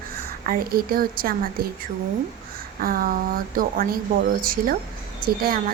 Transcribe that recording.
আর এটা হচ্ছে আমাদের রুম, তো অনেক বড় ছিল, যেটাই আমার।